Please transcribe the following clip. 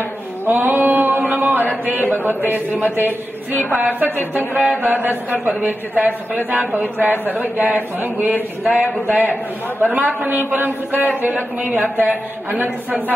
ओम नमो हरते भगवते श्रीमते श्री पार्श्व तीर्थंकराय द्वादश कल परिवेष्टिताय सकलजान पवित्राय सर्वज्ञाय स्वयंभूये सिद्धाय बुद्धाय परमात्मने परम सुखाय त्रिलोकमय व्याप्ताय अनंत संसार।